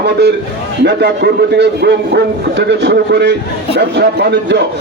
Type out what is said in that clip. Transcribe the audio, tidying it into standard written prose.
আমাদের নেতা কর্মী থেকে গুম খুন থেকে শুরু করে ব্যবসা বাণিজ্য।